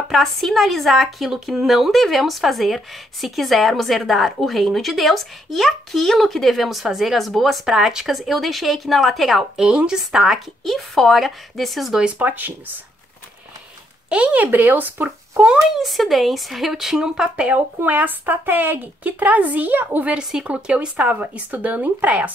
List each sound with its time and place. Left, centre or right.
0.1 s a woman's voice: centre
9.6 s a woman's voice: centre
10.6 s a woman's voice: centre
12.2 s speech: right
14.0 s speech: centre
15.0 s a child's voice: centre
17.8 s speech: right
20.2 s speech: centre